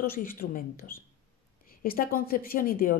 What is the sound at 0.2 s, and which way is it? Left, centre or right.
Speech, left.